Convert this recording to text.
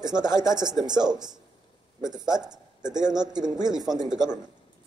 It's not the high taxes themselves, but the fact that they are not even really funding the government.